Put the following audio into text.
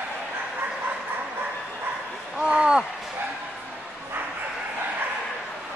Oh.